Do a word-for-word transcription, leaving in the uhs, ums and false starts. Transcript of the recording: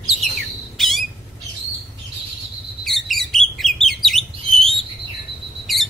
(no speech)